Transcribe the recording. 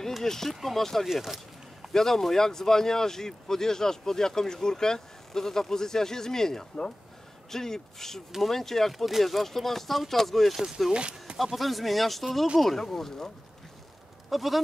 Jak jedziesz szybko, masz tak jechać. Wiadomo, jak zwalniasz i podjeżdżasz pod jakąś górkę, no to ta pozycja się zmienia. No. Czyli w momencie jak podjeżdżasz, to masz cały czas go jeszcze z tyłu, a potem zmieniasz to do góry. Do góry, no. A potem